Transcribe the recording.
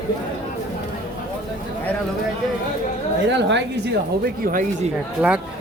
Viral হয়ে গেছে, হবে কি হয়ে গেছে। 1 লাখ।